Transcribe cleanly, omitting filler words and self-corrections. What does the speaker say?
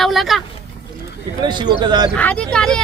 लावला का? तिकडे शिवक. अधिकारी.